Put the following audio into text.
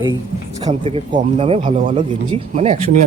এইখান থেকে কম দামে ভালো ভালো গেঞ্জি, মানে 199।